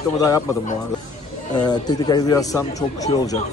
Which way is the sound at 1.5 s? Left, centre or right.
Centre.